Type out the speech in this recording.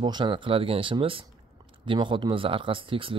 Boshlanib qiladigan ishimiz дымоход imizni orqasi tekislik.